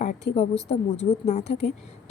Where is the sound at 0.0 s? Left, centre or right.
Left.